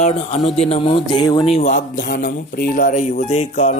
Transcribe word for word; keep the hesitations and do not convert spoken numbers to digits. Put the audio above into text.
అనుదినము దేవుని వాగ్దానము. ప్రియులార, ఈ ఉదయకాలం.